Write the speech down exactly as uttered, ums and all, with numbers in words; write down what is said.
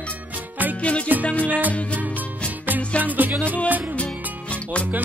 Ay, qué noche tan larga, pensando yo no duermo, porque